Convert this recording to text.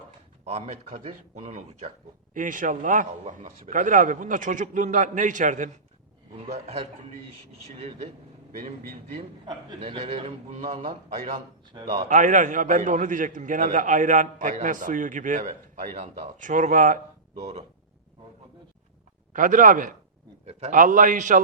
Ahmet Kadir onun olacak bu. İnşallah. Allah nasip eder. Kadir abi, bunda çocukluğunda ne içerdin? Bunda her türlü iş içilirdi. Benim bildiğim nenelerim bunlarla ayran dağıtır. Ayran ya, ben de onu diyecektim. Genelde Evet. ayran, pekmez suyu gibi. Evet, ayran dağıtır. Çorba. Doğru. Kadir abi, Efendim? Allah inşallah.